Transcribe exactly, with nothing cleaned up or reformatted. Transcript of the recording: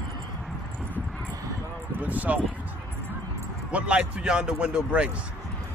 But soft. What light through yonder window breaks?